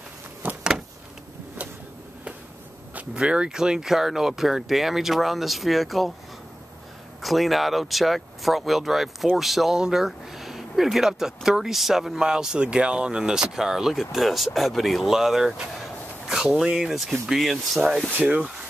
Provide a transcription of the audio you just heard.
Very clean car, no apparent damage around this vehicle. Clean auto check, front wheel drive, 4-cylinder. You're gonna get up to 37 miles to the gallon in this car. Look at this, ebony leather. Clean as can be inside too.